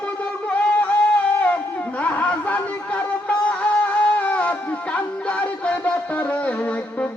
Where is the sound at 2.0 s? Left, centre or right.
Centre.